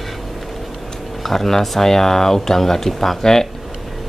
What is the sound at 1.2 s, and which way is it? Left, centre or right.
Speech, centre.